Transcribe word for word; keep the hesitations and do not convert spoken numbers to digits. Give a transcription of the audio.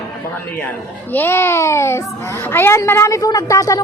Abangan niyo yan. Yes. Ayan, marami pong nagtatanong.